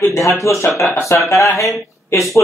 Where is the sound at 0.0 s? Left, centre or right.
Left.